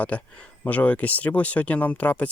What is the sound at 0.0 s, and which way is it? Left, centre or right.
Speech, left.